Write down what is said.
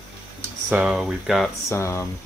So we've got some